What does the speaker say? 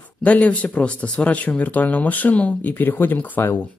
Далее все просто. Сворачиваем виртуальную машину и переходим к файлу.